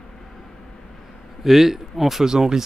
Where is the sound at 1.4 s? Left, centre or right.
Centre.